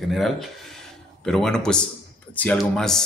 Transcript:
General. Pero bueno, pues si algo más.